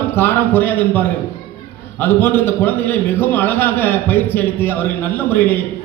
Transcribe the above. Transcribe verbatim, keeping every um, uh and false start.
காரம் குறையாது என்பார்கள். அதுபோன்று இந்த குழந்தைகளை மிகவும் அழகாக பயிற்சி அளித்து அவர்கள் நல்ல முறையிலே.